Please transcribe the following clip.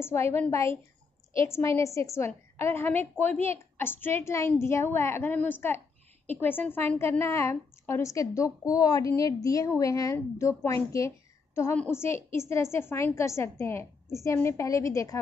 Y1 by x minus x1। अगर हमें कोई भी एक स्ट्रेट लाइन दिया हुआ है, अगर हमें उसका इक्वेशन फाइंड करना है और उसके दो कोऑर्डिनेट दिए हुए हैं दो पॉइंट के, तो हम उसे इस तरह से फाइंड कर सकते हैं। इसे हमने पहले भी देखा।